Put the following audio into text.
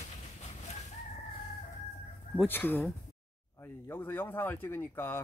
못 찍어. 아니, 여기서 영상을 찍으니까.